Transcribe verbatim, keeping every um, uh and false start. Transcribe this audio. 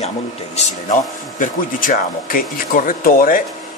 L'utensile, no? Per cui diciamo che il correttore